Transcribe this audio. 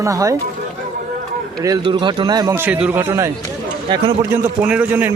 হয়, রেল দুর্ঘটনা, এবং সেই দুর্ঘটনায় এখনও পর্যন্ত 15 জনের।